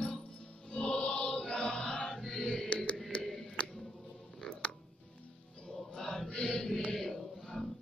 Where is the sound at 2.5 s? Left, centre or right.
Left.